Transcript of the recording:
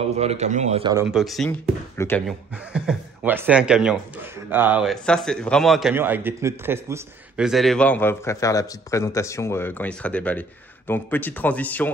On va ouvrir le camion, on va faire l'unboxing. Le camion. Ouais, c'est un camion. Ah ouais, ça c'est vraiment un camion avec des pneus de 13 pouces. Mais vous allez voir, on va faire la petite présentation quand il sera déballé. Donc petite transition.